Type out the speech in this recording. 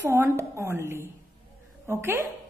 Font only. Okay.